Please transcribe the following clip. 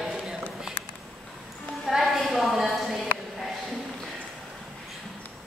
But I think long enough to make an impression.